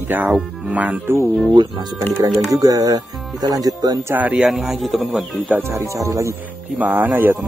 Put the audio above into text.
Mantul. Masukkan di keranjang juga. Kita lanjut pencarian lagi teman-teman. Kita cari-cari lagi. Di mana ya teman?